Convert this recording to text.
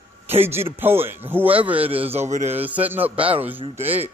KG the Poet, whoever it is over there, setting up battles, you dig?